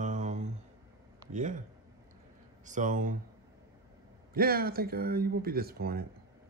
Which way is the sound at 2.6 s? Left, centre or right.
Right.